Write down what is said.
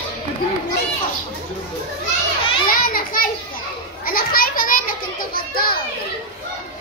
لا أنا خايفة، أنا خايفة منك، انت غدار.